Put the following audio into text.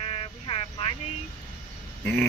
We have limeade.